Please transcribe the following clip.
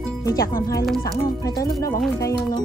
Chị chặt làm hai luôn sẵn không? Hay tới lúc đó bỏ nguyên cây vô luôn?